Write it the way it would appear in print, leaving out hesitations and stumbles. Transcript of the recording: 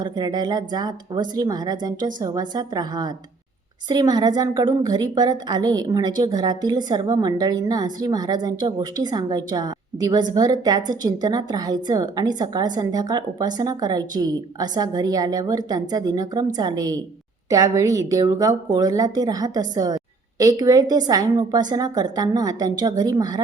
खेरड्याला जात व श्री महाराजांच्या सहवासात राहत. श्री महाराजांकडून घरी परत आले म्हणजे घरातील सर्व मंडळींना श्री महाराजांच्या गोष्टी सांगायच्या. दिवसभर त्याच चिंतनात राहायचं आणि सकाळ संध्याकाळ उपासना करायची, असा घरी आल्यावर त्यांचा दिनक्रम चाले. त्यावेळी देऊळगाव कोळला ते राहत असत. एक वेळ ते सायं उपासना करताना त्यांच्या घरी महाराज.